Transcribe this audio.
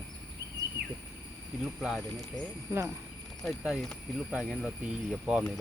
มันจะกินลูกปลาแต่ไม่เต็ม เหรอ ถ้ากินลูกปลางั้นเราตีเหยื่อปลอมเนี่ย